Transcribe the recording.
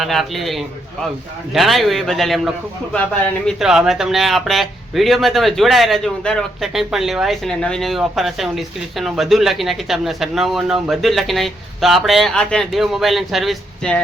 અને આટલી જણાવ્યું એ બદલ એમનો ખૂબ ખૂબ આભાર. અને મિત્રો, હવે તમને આપણે વિડીયોમાં તમે જોડાઈ રહેજો. હું દર વખતે કંઈ પણ લેવા આવીશ અને નવી નવી ઓફર હશે, હું ડિસ્ક્રિપ્શનમાં બધું જ લખી નાખીશ, તમને સરનામું બધું જ લખી નાખીશ. તો આપણે આ ત્યાં દેવ mobile and service.